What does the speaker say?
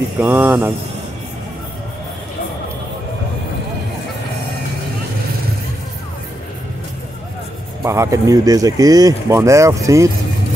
De cana. Barraca de miudeza aqui, boné, cinto.